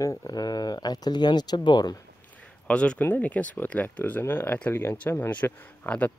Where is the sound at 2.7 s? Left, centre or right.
Centre.